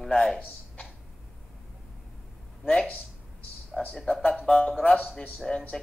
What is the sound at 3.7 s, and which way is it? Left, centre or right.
A man's voice, centre.